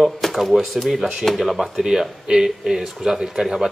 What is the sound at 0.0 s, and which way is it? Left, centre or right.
Speech, centre.